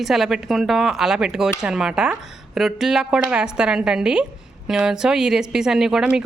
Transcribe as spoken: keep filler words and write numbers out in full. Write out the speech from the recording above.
ఎలా పెట్టుకుంటాం అలా పెట్టుకోవచ్చు అనమాట. రొట్టెల్లా కూడా వేస్తారంటండి. సో ఈ రెసిపీస్ అన్నీ కూడా మీకు.